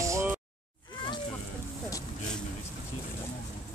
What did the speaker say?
Donc, Gaël m'avait expliqué finalement.